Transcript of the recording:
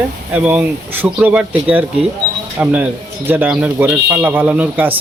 এবং শুক্রবার থেকে আর কি আপনার যেটা আপনার ঘরের পাল্লা ফালানোর কাজ।